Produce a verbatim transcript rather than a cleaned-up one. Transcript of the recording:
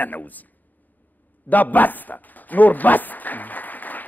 ننوځي. دا بس ده، نور بس.